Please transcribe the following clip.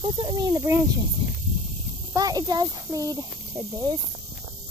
What's with me in the branches? But it does lead to this.